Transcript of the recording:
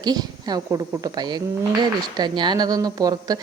കൊടുക്കൂട്ടോ. ഭയങ്കര ഇഷ്ടമാണ്. ഞാനതൊന്ന് പുറത്ത്.